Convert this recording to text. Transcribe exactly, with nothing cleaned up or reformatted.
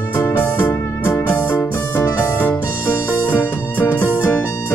(no speech)